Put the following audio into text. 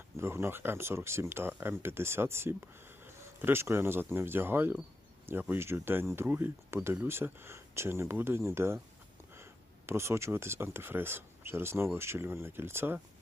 Двигунах М47 та М57. Кришку я назад не вдягаю. Я поїжджу день другий, подивлюся, чи не буде ніде просочуватись антифриз через нове ущільнювальне кільце.